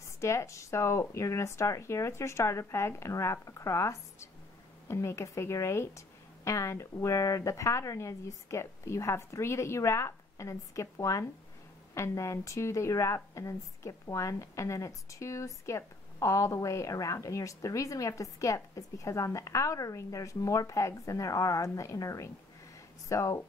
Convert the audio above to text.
Stitch. So you're going to start here with your starter peg and wrap across and make a figure eight. And where the pattern is, you skip, you have 3 that you wrap and then skip 1, and then 2 that you wrap and then skip 1, and then it's 2 skip all the way around. And the reason we have to skip is because on the outer ring there's more pegs than there are on the inner ring. So